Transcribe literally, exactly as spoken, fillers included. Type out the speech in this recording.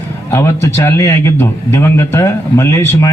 ಅವತ್ತು ಚಾಲನೆಯಾಗಿದ್ದು ದಿವಂಗತ ಮಲ್ಲೇಶ್.